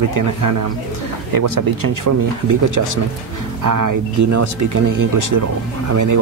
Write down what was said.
Everything, and it was a big change for me, a big adjustment. I do not speak any English at all. I mean, it